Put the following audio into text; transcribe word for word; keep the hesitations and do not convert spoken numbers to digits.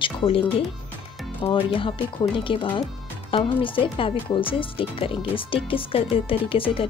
खोलेंगे और यहाँ पे खोलने के बाद अब हम इसे फेविकोल से स्टिक करेंगे। स्टिक किस तरीके से करेंगे?